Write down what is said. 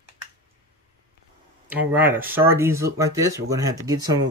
Alright, our sardines look like this. We're going to have to get some